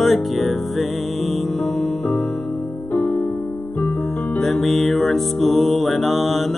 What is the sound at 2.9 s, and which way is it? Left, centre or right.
Music, left.